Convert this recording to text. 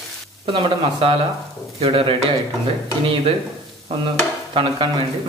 ഇപ്പോൾ നമ്മുടെ മസാല ഇവിടെ റെഡി ആയിട്ടുണ്ട്. ഇനി ഇത് ഒന്ന് തണുക്കാൻ വേണ്ടി